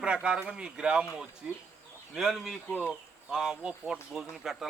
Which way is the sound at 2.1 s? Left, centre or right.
Centre.